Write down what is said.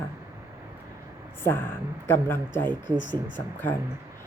3. กำลังใจคือสิ่งสำคัญ